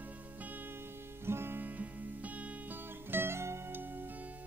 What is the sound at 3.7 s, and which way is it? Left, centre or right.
Music, right.